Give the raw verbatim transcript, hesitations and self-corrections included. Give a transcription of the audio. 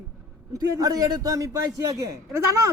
তুই আরে এটা তো আমি পাইছি আগে। এটা জানো?